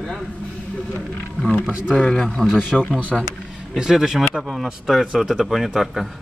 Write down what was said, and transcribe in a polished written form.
Мы его поставили, он защелкнулся. И следующим этапом у нас ставится вот эта планетарка.